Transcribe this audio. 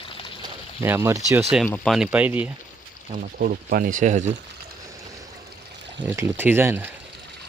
ને આ મરચીઓ છે, એમાં પાણી પાઈ દઈએ. આમાં થોડુંક પાણી છે હજુ, એટલું થઈ જાય ને.